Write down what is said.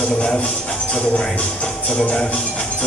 To the left, to the right, to the left.